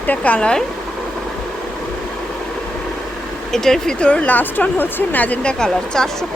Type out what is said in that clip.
একটা কালার, এটার ভিতর লাস্ট ওয়ান হচ্ছে ম্যাজেন্টা কালার, 400।